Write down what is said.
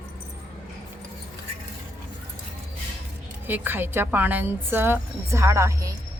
हे खायच्या पाण्याचं झाड आहे.